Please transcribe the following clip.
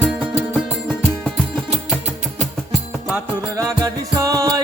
পাথরের আঘাত।